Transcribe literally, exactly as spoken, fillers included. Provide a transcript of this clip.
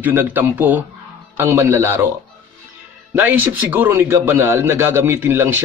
Nagtampo ang manlalaro. Naisip siguro ni Gab Banal na gagamitin lang siya.